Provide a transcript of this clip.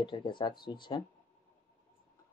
के साथ स्विच है।